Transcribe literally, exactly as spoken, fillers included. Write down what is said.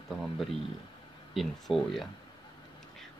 Atau memberi info ya.